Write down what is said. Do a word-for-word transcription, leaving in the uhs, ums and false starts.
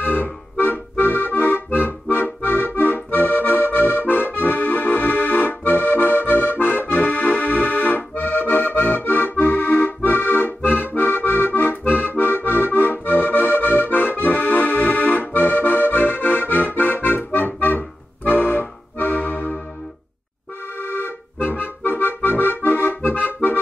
(no speech)